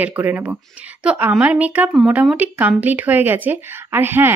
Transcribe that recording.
করে নেব। তো আমার মেকআপ মোটামুটি কমপ্লিট হয়ে গেছে। আর হ্যাঁ।